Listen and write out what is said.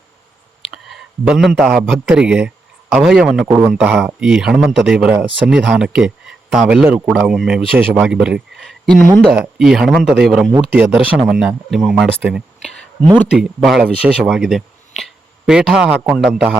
ಬಂದಂತಹ ಭಕ್ತರಿಗೆ ಅಭಯವನ್ನು ಕೊಡುವಂತಹ ಈ ಹನುಮಂತ ದೇವರ ಸನ್ನಿಧಾನಕ್ಕೆ ತಾವೆಲ್ಲರೂ ಕೂಡ ಒಮ್ಮೆ ವಿಶೇಷವಾಗಿ ಬರ್ರಿ. ಇನ್ನು ಮುಂದೆ ಈ ಹನುಮಂತ ದೇವರ ಮೂರ್ತಿಯ ದರ್ಶನವನ್ನು ನಿಮಗೆ ಮಾಡಿಸ್ತೇನೆ. ಮೂರ್ತಿ ಬಹಳ ವಿಶೇಷವಾಗಿದೆ. ಪೇಠ ಹಾಕೊಂಡಂತಹ.